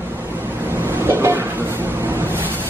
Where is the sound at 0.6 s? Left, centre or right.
Right.